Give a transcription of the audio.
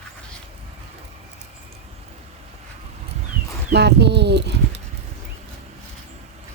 บาดนี้